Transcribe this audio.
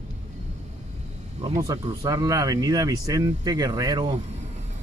Vamos a cruzar la avenida Vicente Guerrero.